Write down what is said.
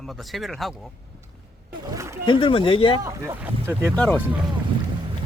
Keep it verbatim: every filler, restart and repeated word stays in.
한번 더 채비를 하고. 힘들면 얘기해. 저 뒤에 따라오신다.